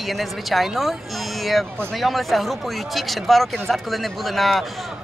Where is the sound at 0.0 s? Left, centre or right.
Centre.